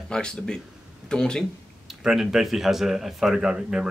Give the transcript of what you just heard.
Makes it a bit daunting. Brendan Beefy has a photographic memory.